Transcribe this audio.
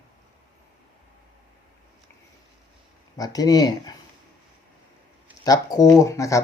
บัดที่นี่ จับคู่นะครับ